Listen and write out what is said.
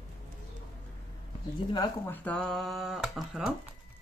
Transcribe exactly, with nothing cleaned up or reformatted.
نزيد معكم واحدة أخرى.